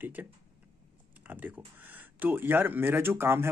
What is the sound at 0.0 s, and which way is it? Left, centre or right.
Speech, right.